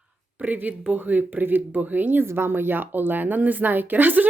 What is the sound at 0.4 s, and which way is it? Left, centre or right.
Speech, right.